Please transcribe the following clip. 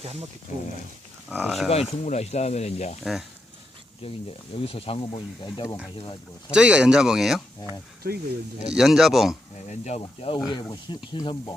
한 바퀴 돌고. 아, 시간이 충분하시다면 이제 예. 저기 이제 여기서 장군봉이니까 연자봉 가셔가지고 저기가 연자봉이에요? 예, 저기가 연자. 연자봉. 예, 연자봉 저 위에 보면 신선봉.